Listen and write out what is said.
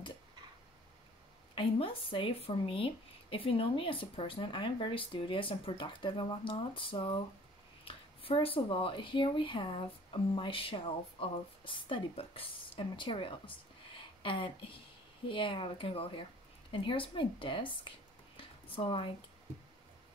I must say, for me, if you know me as a person, I am very studious and productive and whatnot. So first of all, here we have my shelf of study books and materials. And yeah, we can go here. And here's my desk. So like,